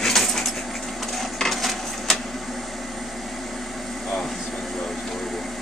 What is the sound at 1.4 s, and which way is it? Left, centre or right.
Coin, centre.